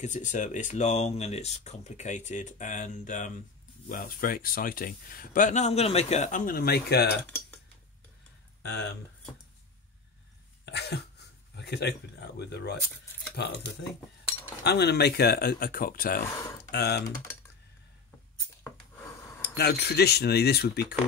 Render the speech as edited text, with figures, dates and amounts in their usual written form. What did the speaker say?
Because it's long and it's complicated and well, it's very exciting. But no, I'm going to make a. I could open it up with the right part of the thing. I'm going to make a cocktail. Now, traditionally, this would be called.